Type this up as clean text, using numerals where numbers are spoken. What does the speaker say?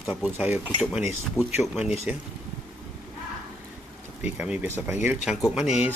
Ataupun sayur pucuk manis. Pucuk manis ya. Tapi kami biasa panggil cangkuk manis.